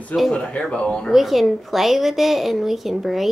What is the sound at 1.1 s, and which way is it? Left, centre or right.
A child's voice, centre.